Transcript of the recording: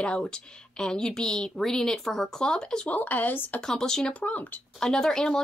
Out, and you'd be reading it for her club as well as accomplishing a prompt. Another Animal